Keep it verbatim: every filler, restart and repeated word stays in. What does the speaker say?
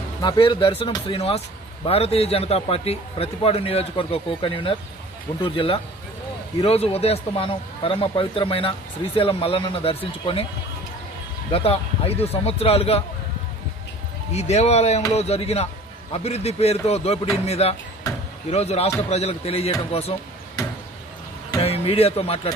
నా పేరు దర్శనం శ్రీనివాస్, భారతీయ జనతా పార్టీ ప్రత్తిపాడు నియోజకవర్గ కో కన్వీనర్, గుంటూరు జిల్లా. ఈరోజు ఉదయస్తమానం పరమ పవిత్రమైన శ్రీశైలం మల్లన్నను దర్శించుకొని గత ఐదు సంవత్సరాలుగా ఈ దేవాలయంలో జరిగిన అభివృద్ధి పేరుతో దోపిడీ మీద ఈరోజు రాష్ట్ర ప్రజలకు తెలియజేయడం కోసం మేము ఈ మీడియాతో మాట్లాడుతున్నాం.